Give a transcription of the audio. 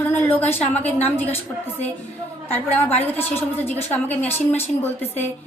ধরনের লোক এসে আমাকে নাম জিজ্ঞাসা করতেছে, তারপরে আমার বাড়ি কোথায় সেই সমস্ত জিজ্ঞাসা করে আমাকে মেশিন মেশিন বলতেছে।